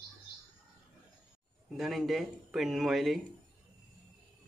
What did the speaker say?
ഇതാണ് എന്റെ പെൺമുയൽ.